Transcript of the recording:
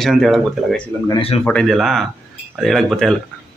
ಅಂತ ಹೇಳಕ್ ಗೊತ್ತಿಲ್ಲ ಗೈಸ್. ಇಲ್ಲೊಂದು ಗಣೇಶನ ಫೋಟೋ ಇದೆಯಲ್ಲ, ಅದು ಹೇಳಕ್ ಗೊತ್ತೇ ಇಲ್ಲ.